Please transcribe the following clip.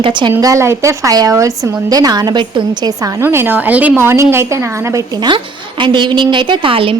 ఇంకా శనగలు అయితే 5 అవర్స్ ముందే నానబెట్టి ఉంచేసాను. నేను ఎర్లీ మార్నింగ్ అయితే నానబెట్టిన అండ్ ఈవినింగ్ అయితే తాలింపు.